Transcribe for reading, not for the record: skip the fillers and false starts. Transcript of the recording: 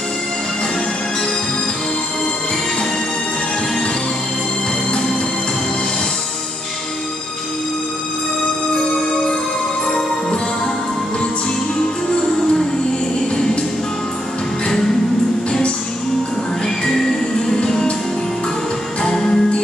我有一句话，藏踮心肝底。等。